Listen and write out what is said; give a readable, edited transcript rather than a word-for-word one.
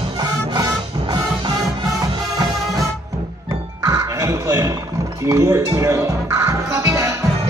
I have a plan. Can you lure it to an airlock? Copy that.